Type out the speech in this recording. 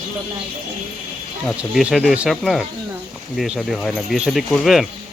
আচ্ছা, বিয়ে শাদী হয়েছে আপনার? না। বিয়ে শাদী হয় না। বিয়ে শাদী করবেন?